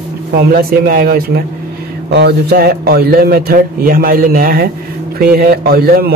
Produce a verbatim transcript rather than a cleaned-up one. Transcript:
Formula same आएगा इसमें। और दूसरा है ऑयलर मेथड, ये हमारे लिए नया है। फिर है ऑयलर।